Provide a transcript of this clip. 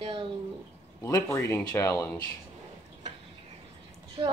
Lip reading challenge.